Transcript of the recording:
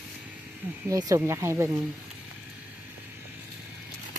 ยายสมอยากให้เบิ่ง